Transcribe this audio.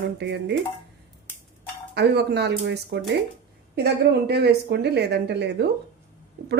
ఉంటాయండి, అవి ఒక 4 వేసుకోండి. మీ దగ్గర ఉంటే వేసుకోండి, లేదంటే లేదు. ఇప్పుడు.